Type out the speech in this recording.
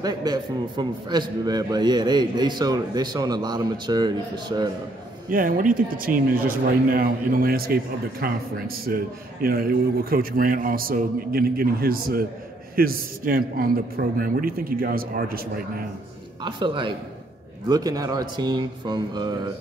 Expect that from a freshman, man. But yeah, they showing a lot of maturity for sure, though. Yeah, and where do you think the team is just right now in the landscape of the conference? With Coach Grant also getting his stamp on the program. Where do you think you guys are just right now? I feel like looking at our team from